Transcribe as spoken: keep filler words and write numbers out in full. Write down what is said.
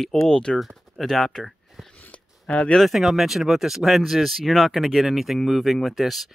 Older adapter. Uh, the other thing I'll mention about this lens is you're not gonna get anything moving with this.